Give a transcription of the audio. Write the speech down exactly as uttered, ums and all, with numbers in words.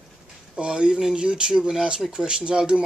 or even in YouTube and ask me questions. I'll do my